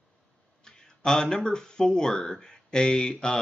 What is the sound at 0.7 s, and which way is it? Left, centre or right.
Speech, centre.